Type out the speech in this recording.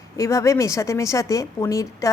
এভাবে মেশাতে মেশাতে পনিরটা।